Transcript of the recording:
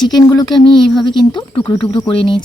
চিকেনগুলোকে আমি এইভাবে কিন্তু টুকরো টুকরো করে নিয়েছি।